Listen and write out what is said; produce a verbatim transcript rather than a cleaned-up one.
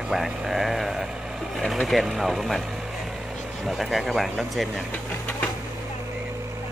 Các bạn đã đến với channel của mình, mời tất cả các bạn đón xem nha.